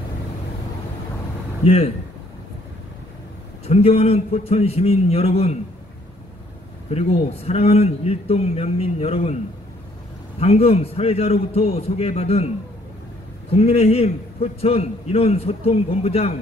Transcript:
예, 존경하는 포천 시민 여러분, 그리고 사랑하는 일동 면민 여러분, 방금 사회자로부터 소개받은 국민의힘 포천 민원소통본부장